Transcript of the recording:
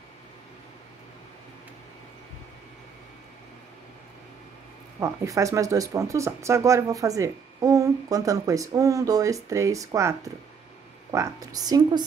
Ó, e faz mais 2 pontos altos. Agora, eu vou fazer um, contando com esse, 1, 2, 3, 4, 4, 5,